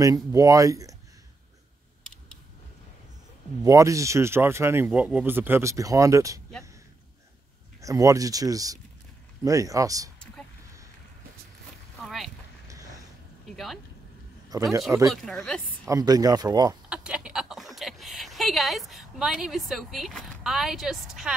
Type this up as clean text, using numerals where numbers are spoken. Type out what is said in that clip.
Mean, why did you choose Drivetraining? What was the purpose behind it? Yep. And why did you choose me, us? Okay. All right. You going? Don't you look nervous? I've been going for a while. Okay. Oh, okay. Hey guys, my name is Sophie. I just had